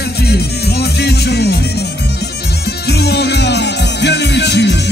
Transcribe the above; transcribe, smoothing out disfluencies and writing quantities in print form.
Lavakićevo, drugoga Bjelivići.